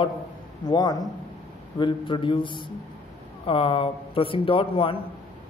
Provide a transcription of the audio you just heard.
1 will produce, pressing dot 1.